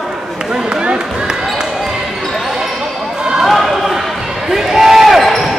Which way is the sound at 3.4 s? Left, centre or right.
Centre.